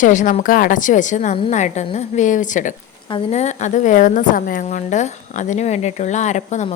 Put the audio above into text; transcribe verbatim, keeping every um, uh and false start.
ശേഷം നമുക്ക് അടച്ചു വെച്ച് നന്നായിട്ടൊന്ന് വേവിച്ചെടുക്കാം. അതിന് അത് വേവുന്ന സമയം കൊണ്ട് അതിന് വേണ്ടിയിട്ടുള്ള അരപ്പ് നമുക്ക്.